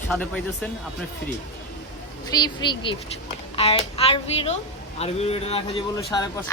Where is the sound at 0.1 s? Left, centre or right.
Centre.